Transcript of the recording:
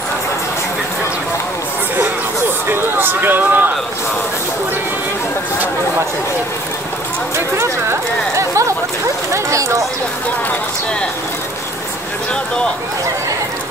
違うな。え、クレープ？え、まだこっち入ってないじゃん。いいの。